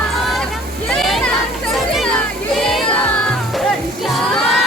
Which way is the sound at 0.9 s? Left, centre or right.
Centre.